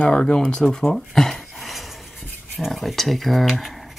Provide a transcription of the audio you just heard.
Power going so far. Now we take our